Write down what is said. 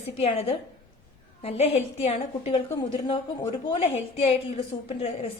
റെസിപ്പിയാണിത്. നല്ല ഹെൽത്തിയാണ്. കുട്ടികൾക്കും മുതിർന്നവർക്കും ഒരുപോലെ ഹെൽത്തി ആയിട്ടുള്ളൊരു സൂപ്പിന്റെ.